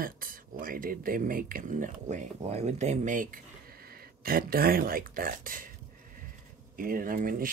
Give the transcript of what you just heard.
Why did they make him that way? Why would they make that die like that? And I'm going to